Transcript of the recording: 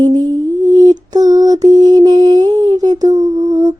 নিত্য দিনের দুঃখ।